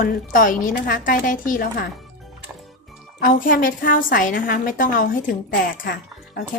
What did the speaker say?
ต่ออีกนิดนะคะ ใกล้ได้ที่แล้วค่ะ เอาแค่เม็ดข้าวใสนะคะ ไม่ต้องเอาให้ถึงแตกค่ะ เอาแค่